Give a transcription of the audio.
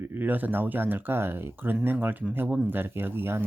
나오지 않을까 그런 생각을 좀 해봅니다. 이렇게 여기 안에.